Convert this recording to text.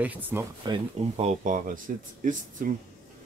Rechts noch ein umbaubarer Sitz ist zum